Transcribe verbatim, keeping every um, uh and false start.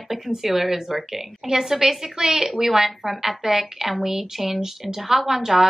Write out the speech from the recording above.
The concealer is working. Yeah, so basically we went from Epic and we changed into Hagwon Job.